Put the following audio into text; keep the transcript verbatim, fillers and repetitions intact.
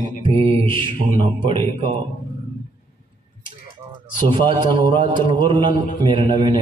पेश होना पड़ेगा। सुफातन उरातन गुरलन, मेरे नबी ने।